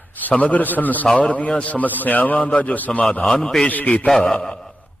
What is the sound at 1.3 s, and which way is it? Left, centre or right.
A man's voice, left.